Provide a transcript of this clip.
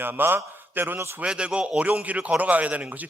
때로는 소외되고 어려운 길을 걸어가야 되는 것이.